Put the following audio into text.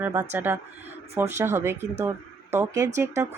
বাচ্চাটা ফর্সা হবে, কিন্তু ওর ত্বকের যে একটা।